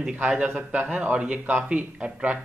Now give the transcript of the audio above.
दिखाया जा सकता है और ये काफ़ी अट्रैक्टिव।